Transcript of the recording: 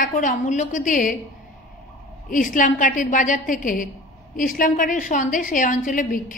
চাকর অমূল্যকে দিয়ে ইসলামকাটির বাজার থেকে ইসলামকাটির সন্দেশ এ অঞ্চলে বিখ্যাত।